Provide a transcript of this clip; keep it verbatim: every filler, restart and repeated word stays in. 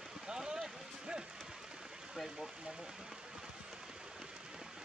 Prei bot momo.